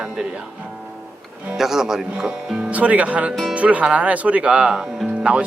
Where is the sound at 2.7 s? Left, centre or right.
Right.